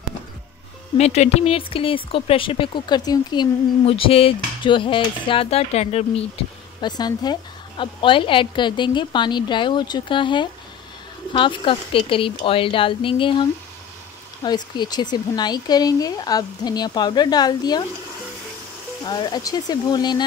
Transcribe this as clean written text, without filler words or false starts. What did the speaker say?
मैं 20 मिनट्स के लिए इसको प्रेशर पे कुक करती हूँ कि मुझे जो है ज़्यादा टेंडर मीट पसंद है। अब ऑयल ऐड कर देंगे, पानी ड्राई हो चुका है। हाफ कप के करीब ऑयल डाल देंगे हम और इसकी अच्छे से भुनाई करेंगे। अब धनिया पाउडर डाल दिया और अच्छे से भून लेना।